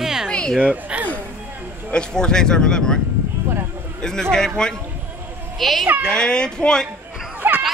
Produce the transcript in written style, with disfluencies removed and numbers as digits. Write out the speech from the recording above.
Yep. That's 14 serving 11, right? Whatever. Isn't this game point? Game point.